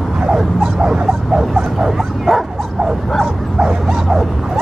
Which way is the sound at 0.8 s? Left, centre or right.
Centre.